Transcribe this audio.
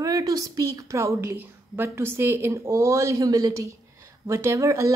To speak proudly, but to say in all humility, whatever Allah.